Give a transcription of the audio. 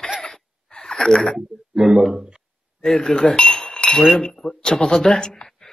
Normal. E, gë, gë. Burim, që po thot bre?